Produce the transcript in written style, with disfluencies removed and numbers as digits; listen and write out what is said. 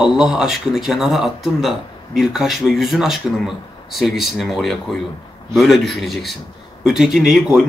Allah aşkını kenara attın da bir kaş ve yüzün aşkını mı, sevgisini mi oraya koydun? Böyle düşüneceksin. Öteki neyi koymuş?